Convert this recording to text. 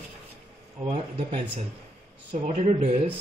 over the pencil. So what you do is,